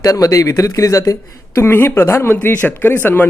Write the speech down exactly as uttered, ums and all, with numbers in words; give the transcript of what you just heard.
खात्यांमध्ये वितरित केली जाते. तुम्हीही प्रधानमंत्री शेतकरी सन्मान.